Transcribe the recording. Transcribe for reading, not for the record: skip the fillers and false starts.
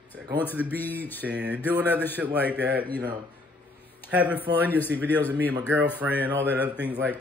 to going to the beach and doing other shit like that, you know, having fun. You'll see videos of me and my girlfriend, all that other things like